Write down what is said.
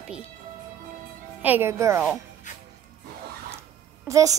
Hey, good girl. This